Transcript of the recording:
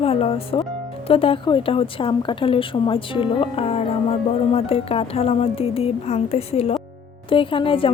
ভালো আছো। তো দেখো, এটা হচ্ছে আম কাঁঠালের সময় ছিল, আর আমার বড় মাদের কাঁঠাল আমার দিদি ভাঙতেছিল। তো এখানে।